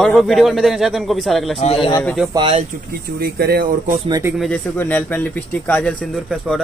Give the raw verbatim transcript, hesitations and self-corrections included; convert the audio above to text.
और कोई video call में देखना चाहते हैं उनको भी सारा कलेक्शन दिखाया हाँ, यहाँ पे जाएगा। जो पायल, चुटकी, चूड़ी करे और कॉस्मेटिक में जैसे कोई nail paint, lipstick, काजल, सिंदूर, फेस पाउडर।